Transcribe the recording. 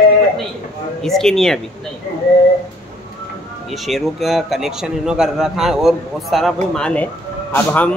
नहीं। इसके नहीं है अभी। नहीं। ये शेरों का कलेक्शन इन्होंने कर रखा है और बहुत सारा भी माल है। अब हम।